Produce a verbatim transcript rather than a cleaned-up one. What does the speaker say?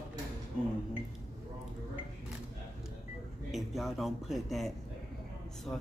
Mm-hmm. If y'all don't put that sauce.